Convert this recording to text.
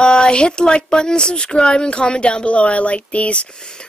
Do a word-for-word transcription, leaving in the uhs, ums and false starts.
Uh, hit the like button, subscribe, and comment down below. I like these.